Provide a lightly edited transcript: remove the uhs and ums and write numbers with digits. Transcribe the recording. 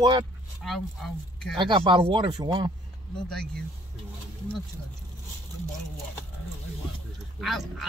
What? I'm cash. I got bottled water if you want. No, thank you. No, thank you. The bottled water. I don't like water.